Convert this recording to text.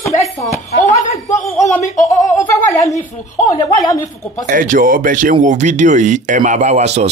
Mẹ́sàn-án o wá fẹ́ gbọ́ ọmọ mi, o fẹ́ wáyà mi fún, o ò lè wáyà mi fún, kò pọ́ sí. Ẹ jọ̀ọ́, bẹ ṣe ń wo fídíò yìí, ẹ máa bá wa.